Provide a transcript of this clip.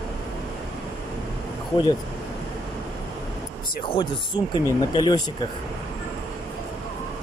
Ходят, все ходят с сумками на колесиках.